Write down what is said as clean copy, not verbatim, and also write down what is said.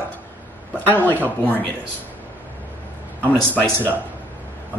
But I don't like how boring it is. I'm going to spice it up. I'm